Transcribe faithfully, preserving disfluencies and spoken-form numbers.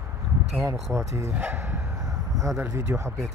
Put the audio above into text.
تمام اخواتي، هذا الفيديو حبيت.